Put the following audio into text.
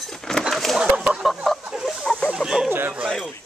Yeah, right.